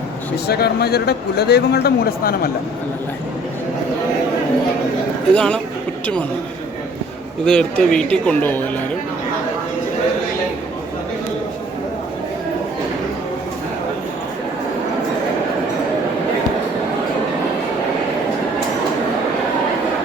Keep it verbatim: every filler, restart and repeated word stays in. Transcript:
വിശ്വകർമ്മജരുടെ കുലദൈവങ്ങളുടെ മൂലസ്ഥാനമല്ല. അല്ലല്ലേ? ഇതാണ് പുറ്റുമണ്ണ്. ഇത് എടുത്ത് വീട്ടിൽ കൊണ്ടുപോകും എല്ലാവരും.